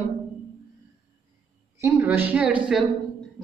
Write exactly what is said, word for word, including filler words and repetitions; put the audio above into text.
In Russia itself,